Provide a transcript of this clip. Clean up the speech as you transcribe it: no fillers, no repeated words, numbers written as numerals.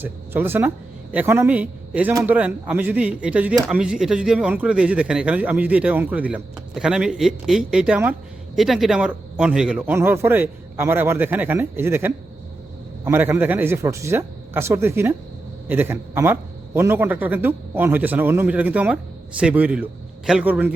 চলতেছে না। এখন আমি এই যেমন ধরেন আমি যদি এটা যদি আমি অন করে দিই, যে দেখেন এখানে আমি যদি এটা অন করে দিলাম, এখানে আমি এইটা আমার এই ট্যাঙ্কিটা আমার অন হয়ে গেল। অন হওয়ার পরে আমার আবার দেখেন এখানে এই যে দেখেন আমার এখানে দেখেন এই যে ফ্লোট সুইচটা কাজ করতে কি না, এই দেখেন আমার অন্য কন্ট্রাক্টর কিন্তু অন হইতেছে না, অন্য মিটার কিন্তু আমার সেভ হয়ে দিল। খেয়াল করবেন।